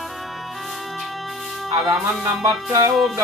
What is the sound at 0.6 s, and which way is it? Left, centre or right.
Music, centre.